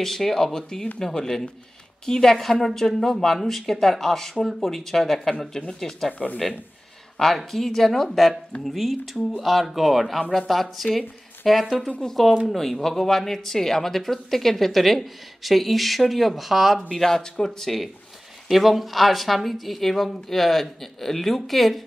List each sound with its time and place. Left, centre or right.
0.0 s a woman's voice: centre
2.6 s speech: centre
8.6 s a woman's voice: centre
16.9 s speech: centre
18.5 s a woman's voice: centre